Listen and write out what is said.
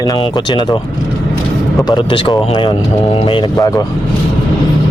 Ng kotse na to. Paparoad test ko ngayon kung may nagbago.